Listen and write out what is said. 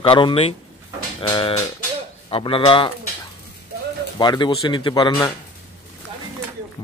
কারণ নেই, আপনারা বাড়িতে বসে নিতে পারেন না।